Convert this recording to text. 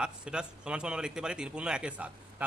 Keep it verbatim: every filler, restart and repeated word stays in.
সেটা সমান সমান আমরা লিখতে পারি তিন পূর্ণ একের সাত।